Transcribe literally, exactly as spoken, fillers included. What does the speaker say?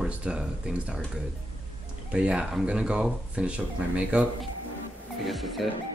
Towards the things that are good. But yeah, I'm gonna go finish up my makeup. I guess that's it.